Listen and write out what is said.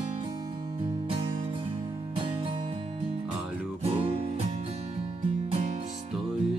А любовь стоит.